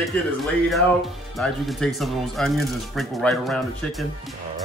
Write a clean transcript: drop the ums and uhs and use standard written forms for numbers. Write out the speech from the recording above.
Chicken is laid out. Now you can take some of those onions and sprinkle right around the chicken. All